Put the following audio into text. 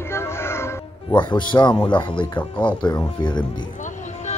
وحسام لحظك قاطع في غمدي.